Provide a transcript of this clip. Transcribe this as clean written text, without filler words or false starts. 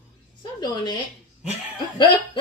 Stop doing that.